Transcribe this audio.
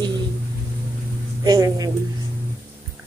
Y